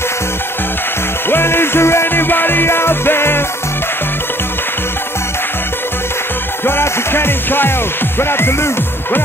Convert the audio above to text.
Well, is there anybody out there? Going out to Kenny Kyle, going out to Luke, going